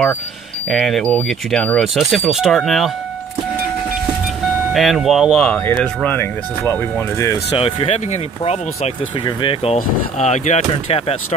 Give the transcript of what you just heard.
and it will get you down the road. So let's see if it'll start now. And voila, it is running. This is what we want to do. So if you're having any problems like this with your vehicle, get out there and tap that start.